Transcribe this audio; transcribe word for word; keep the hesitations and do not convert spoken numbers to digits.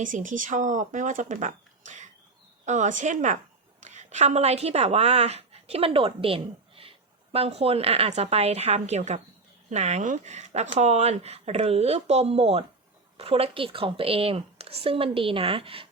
สิ่งที่ชอบไม่ว่าจะเป็นแบบ เออเช่นแบบ ทำอะไรที่แบบว่าที่มันโดดเด่น บางคนอาจจะไปทำเกี่ยวกับหนังละคร หรือโปรโมท ธุรกิจของตัวเอง ซึ่งมันดีนะ